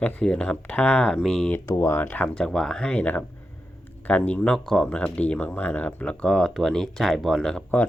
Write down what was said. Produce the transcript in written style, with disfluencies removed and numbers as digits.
ก็คือนะครับถ้ามีตัวทำจังหวะให้นะครับ การยิงนอกกรอบนะครับดีมากๆนะครับ แล้วก็ตัวนี้จ่ายบอลนะครับก็